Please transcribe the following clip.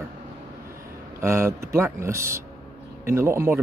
The blackness in a lot of modern